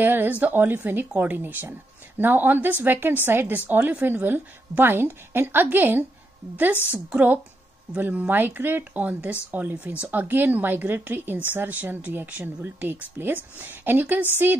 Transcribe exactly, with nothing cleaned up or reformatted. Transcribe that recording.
There is the olefinic coordination. Now on this vacant side, this olefin will bind, and again this group will migrate on this olefin. So again migratory insertion reaction will take place, and you can see.